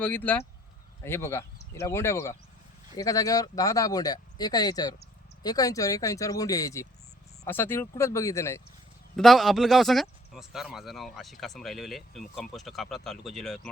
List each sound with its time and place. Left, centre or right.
0.0 s speech: centre
9.1 s speech: centre